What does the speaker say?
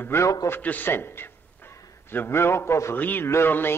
Work of dissent, the work of relearning.